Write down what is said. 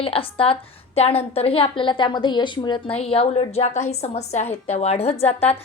असतात, त्यानंतरही आपल्याला त्यामध्ये यश मिळत नाही. या उलट ज्या काही समस्या आहेत त्या वाढत जातात.